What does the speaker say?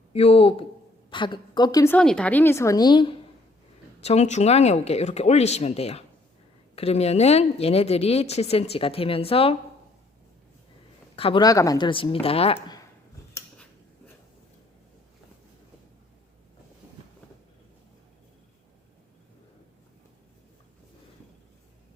요 꺾임선이, 다리미 선이 정중앙에 오게 이렇게 올리시면 돼요. 그러면은 얘네들이 7cm가 되면서 가브라가 만들어집니다.